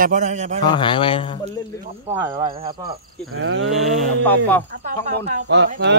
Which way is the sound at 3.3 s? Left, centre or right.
Right.